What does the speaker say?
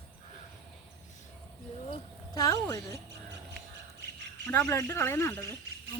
അയ്യോ, ചാവോ ഇത്? ആ ബ്ലഡ് കളയുന്നുണ്ടത്.